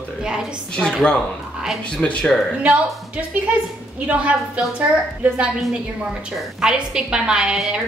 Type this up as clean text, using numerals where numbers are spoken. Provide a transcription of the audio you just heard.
Yeah, I just. She's grown. She's mature. No, just because you don't have a filter does not mean that you're more mature. I just speak my mind and